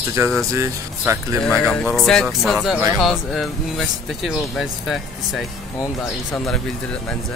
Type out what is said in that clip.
Gəzəcəyik, fərqli məqamlar olacaq, maraqlı məqamlar. Universitetdəki o vəzifə desək, onu da insanlara bildirir məncə.